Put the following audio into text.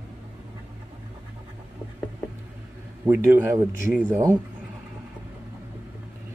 We do have a G, though.